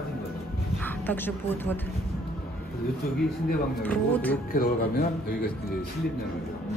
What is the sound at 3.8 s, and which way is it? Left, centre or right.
Speech, centre.